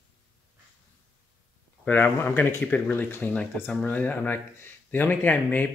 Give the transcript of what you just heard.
But I'm gonna keep it really clean like this. I'm not, the only thing I may